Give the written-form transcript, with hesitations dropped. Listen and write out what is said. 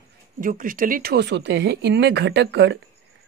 जो क्रिस्टलीय ठोस होते हैं इनमें घटक कण।